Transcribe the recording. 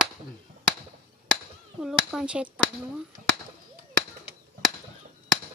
Ua lub koj ntshe tawv.